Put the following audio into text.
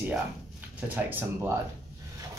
To take some blood.